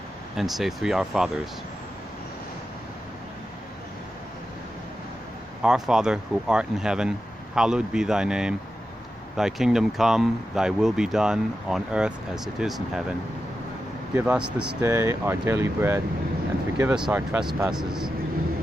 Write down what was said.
And say three Our Fathers. Our Father, who art in heaven, hallowed be thy name. Thy kingdom come, thy will be done, on earth as it is in heaven. Give us this day our daily bread, and forgive us our trespasses,